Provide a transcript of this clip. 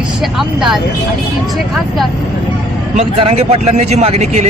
200 आमदार आणि 300 खासदार. मग जरांगे पाटलांनी जी मागणी केली.